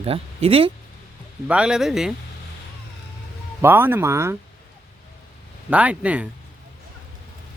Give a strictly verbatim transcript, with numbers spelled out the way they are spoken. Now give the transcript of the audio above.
ఇంకా ఇది బాగలేదా? ఇది బాగుందమ్మా. దా ఇట్నే.